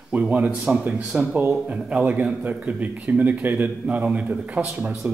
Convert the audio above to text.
We wanted something simple and elegant that could be communicated not only to the customers, so